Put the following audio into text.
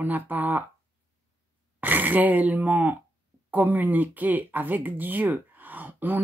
On n'a pas réellement communiqué avec Dieu. On